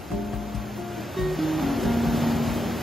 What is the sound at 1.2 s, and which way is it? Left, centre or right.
Music, centre.